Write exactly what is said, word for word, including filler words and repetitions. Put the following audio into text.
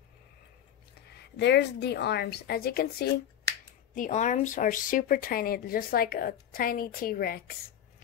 There's the arms. As you can see, the arms are super tiny, just like a tiny T-Rex.